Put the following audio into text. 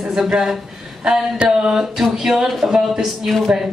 As a brand, and to hear about this new venture.